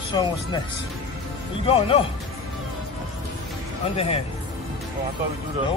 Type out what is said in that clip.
Show what's next. Where you going? No. Underhand. Oh, I thought we do the.